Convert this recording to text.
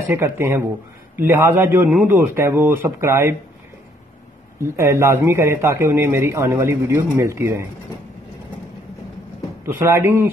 कैसे करते हैं वो। लिहाजा जो न्यू दोस्त हैं वो सब्सक्राइब लाजमी करें ताकि उन्हें मेरी आने वाली वीडियो मिलती रहे। तो स्लाइडिंग।